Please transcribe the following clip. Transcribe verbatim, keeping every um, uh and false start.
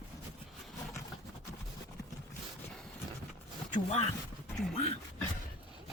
Chua! Chua!